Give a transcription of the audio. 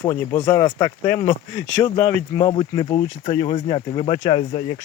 Бо зараз так темно, що навіть, мабуть, не вийде його зняти. Вибачаюсь, якщо.